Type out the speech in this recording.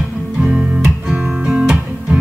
(no speech)